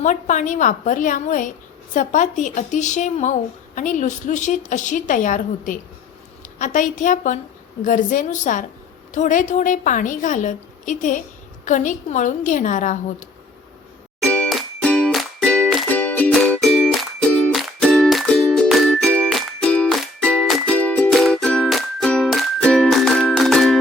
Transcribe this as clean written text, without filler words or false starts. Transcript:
कोमट पाणी वापरल्यामुळे चपाती अतिशय मऊ आणि लुसलुशीत अशी तयार होते. आता इथे आपण गरजेनुसार थोडे थोडे पाणी घालत इथे कणिक मळून घेणार आहोत.